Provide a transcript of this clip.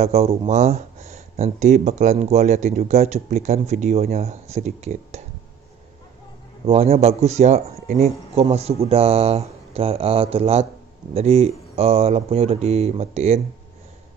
Belakang rumah. Nanti bakalan gua liatin juga cuplikan videonya sedikit. Ruangnya bagus ya. Ini gua masuk udah telat, jadi lampunya udah dimatiin.